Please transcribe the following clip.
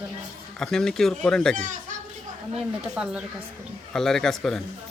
আপনি এমনি কি করেনটা কি? আমি এমনিতে পার্লারে কাজ করি। পার্লারে কাজ করেন।